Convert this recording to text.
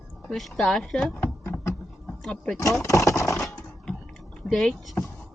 Pistachio, apricot, dates.